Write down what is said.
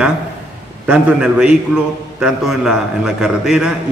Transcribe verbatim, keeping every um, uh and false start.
Tanto en el vehículo, tanto en la, en la carretera.